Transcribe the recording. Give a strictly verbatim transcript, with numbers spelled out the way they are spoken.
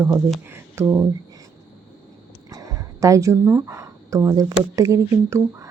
হবে। তো তাই জন্য তোমাদের প্রত্যেকেরই কিন্তু।